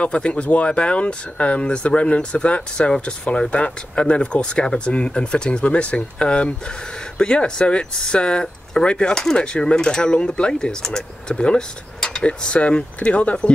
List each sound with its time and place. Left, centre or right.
0.0 s speech: left